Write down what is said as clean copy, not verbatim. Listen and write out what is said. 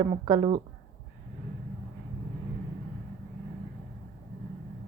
ముక్కలు.